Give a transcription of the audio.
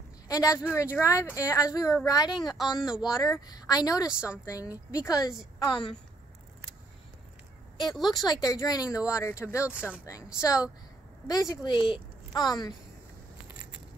And as we were riding on the water, I noticed something because it looks like they're draining the water to build something. So basically,